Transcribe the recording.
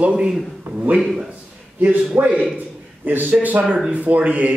Floating weightless. His weight is 648.